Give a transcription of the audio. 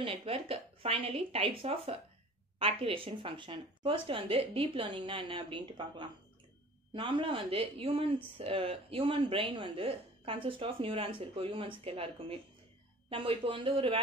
Network, finally types of activation function. First வந்து deep லேர்னிங்னா என்ன அப்படின்ட்டு பார்க்கலாம். நார்மலாக வந்து ஹியூமன் பிரெயின் வந்து consist of neurons இருக்கும் ஹியூமன்ஸ்க்கு எல்லாருக்குமே. நம்ம இப்போ வந்து ஒரு